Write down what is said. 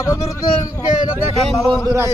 বন্ধুদেরকে এটা দেখান। বন্ধুরা।